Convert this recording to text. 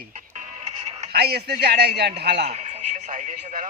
High এসেছে আর একজন ঢালা। সাইডে এসে দাঁড়াও।